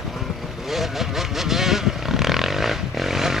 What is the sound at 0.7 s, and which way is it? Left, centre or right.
Vehicle, centre.